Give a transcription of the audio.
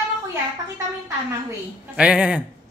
Mo, kuya, pakita mo yung tamang way. Ayan, ayan, ayan.